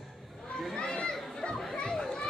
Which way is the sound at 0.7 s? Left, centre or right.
Left.